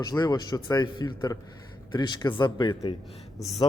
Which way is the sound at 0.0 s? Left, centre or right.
Centre.